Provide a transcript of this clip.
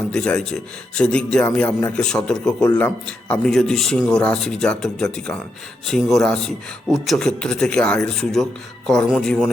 আনতে চাইছে। সেদিক দিয়ে আমি আপনাকে সতর্ক করলাম। আপনি যদি সিংহ রাশির জাতক জাতিকা হন, সিংহ রাশি উচ্চক্ষেত্র থেকে আয়ের সুযোগ, কর্মজীবনে।